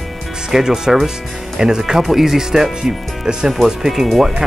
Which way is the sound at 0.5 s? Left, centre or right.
Centre.